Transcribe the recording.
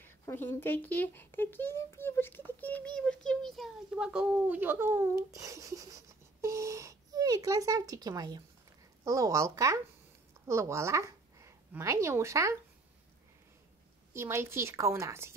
Ой, такие, такие любимушки, такие любимушки у меня. Не могу, не могу. Эй, красавчики мои. Лолка, Лола, Манюша и мальчишка у нас.